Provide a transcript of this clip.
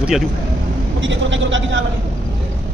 Hutia juu. Mũtingĩikũrũka ikũrũka nginya arwaru.